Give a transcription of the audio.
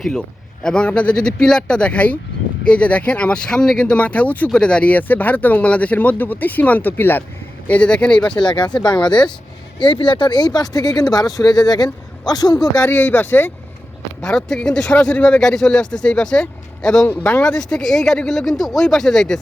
Kilo. এবং আপনাদের যদি পিলারটা দেখাই, এই যে দেখেন আমার সামনে কিন্তু মাথা উঁচু করে দাঁড়িয়ে আছে ভারত এবং বাংলাদেশের মধ্যবর্তী সীমান্ত পিলার। এই যে দেখেন এই পাশে লেখা আছে বাংলাদেশ। এই পিলারটার এই পাশ থেকে কিন্তু ভারত সরে যায়। দেখেন অসংখ্য গাড়ি এই পাশে, ভারত থেকে কিন্তু সরাসরিভাবে গাড়ি চলে আসতেছে এই পাশে, এবং বাংলাদেশ থেকে এই গাড়িগুলো কিন্তু ওই পাশে যাইতেছে।